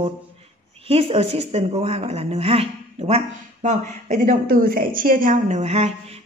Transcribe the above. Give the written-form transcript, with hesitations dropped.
His assistant cô Hoa gọi là N2, đúng không ạ? Vâng, vậy thì động từ sẽ chia theo N2.